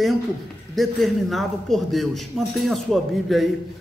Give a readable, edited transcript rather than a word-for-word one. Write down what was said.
Tempo determinado por Deus. Mantenha a sua Bíblia aí.